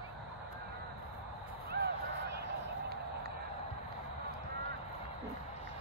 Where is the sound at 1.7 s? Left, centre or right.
Right.